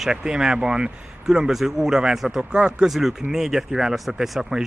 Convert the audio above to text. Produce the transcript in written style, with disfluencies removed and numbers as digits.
Témában különböző óravázlatokkal, közülük négyet kiválasztott egy szakmai.